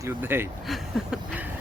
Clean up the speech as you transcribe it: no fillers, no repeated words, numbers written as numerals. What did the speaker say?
Людей.